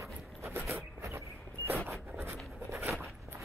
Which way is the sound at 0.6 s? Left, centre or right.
Right.